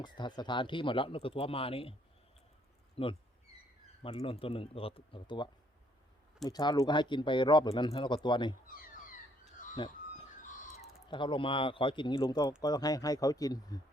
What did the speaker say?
สถานที่หมดแล้วนกกระตั้วมานี่ นู่น มันนู่นตัวหนึ่งนกกระตั้ว เมื่อเช้าลุงก็ให้กินไปรอบหนึ่งนั้นนกกระตั้วนี่ เนี่ย ถ้าเขาลงมาขอกินอย่างนี้ลุงก็ต้องให้เขากิน